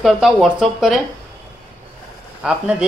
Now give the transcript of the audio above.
करता हूँ, व्हाट्सअप करें। आपने।